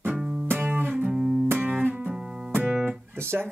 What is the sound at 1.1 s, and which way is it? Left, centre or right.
Music, centre.